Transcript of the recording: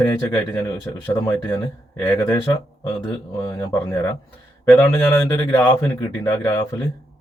ശനിയാഴ്ചയൊക്കെ ആയിട്ട് ഞാൻ വിശദമായിട്ട് ഞാൻ ഏകദേശം അത് ഞാൻ പറഞ്ഞുതരാം. അപ്പോൾ ഏതാണ്ട് ഞാൻ അതിന്റെ ഒരു ഗ്രാഫ് എനിക്ക് കിട്ടിയിട്ടുണ്ട്. ആ ഗ്രാഫിൽ